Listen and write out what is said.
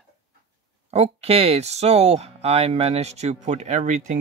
Okay, so I managed to put everything